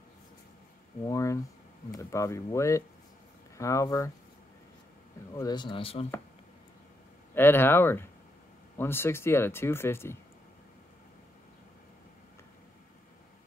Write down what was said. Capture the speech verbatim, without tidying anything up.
Warren, another Bobby Witt, Halver. Oh, there's a nice one. Ed Howard, one sixty out of two fifty.